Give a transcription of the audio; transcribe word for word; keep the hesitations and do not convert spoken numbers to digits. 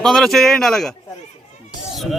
తొందరగా చేయండి అలాగా.